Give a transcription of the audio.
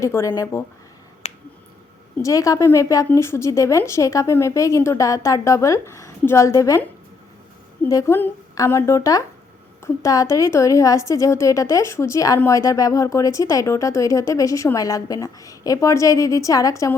করে নেব। যে কাপে মেপে আপনি সুজি দেবেন সেই কাপে মেপেই কিন্তু তার ডবল জল দেবেন। দেখুন আমার ডোটা খুব তাড়াতাড়ি তৈরি হয়ে আসছে। যেহেতু এটাতে সুজি আর ময়দার ব্যবহার করেছি তাই ডোটা তৈরি হতে বেশি সময় লাগবে না। এ পর্যায়ে দিয়ে দিচ্ছি আর এক চামচ।